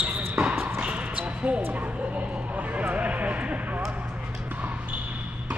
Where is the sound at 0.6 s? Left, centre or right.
Right.